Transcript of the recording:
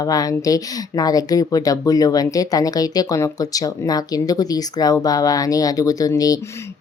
అంటే, నా దగ్గర ఇప్పుడు డబ్బులు లేవంటే, తనకైతే కొనుక్కొచ్చావు, నాకెందుకు తీసుకురావు బావా అని అడుగుతుంది.